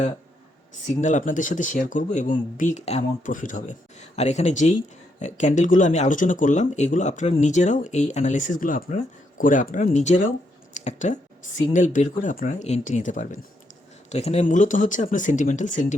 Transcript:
Signal আপনাদের সাথে share করব এবং big amount profit হবে। আর এখানে যেই ক্যান্ডেলগুলো আমি আলোচনা করলাম, এগুলো আপনারা নিজেরাও এই অ্যানালাইসিসগুলো আপনারা করে আপনারা নিজেরাও একটা সিগন্যাল বের করে আপনারা এন্ট্রি নিতে পারবেন। তো এখানে মূলত হচ্ছে আপনার সেন্টিমেন্টাল।